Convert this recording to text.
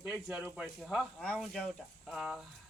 જરૂર પડશે હા. હા, હું જાઉં તા. હા.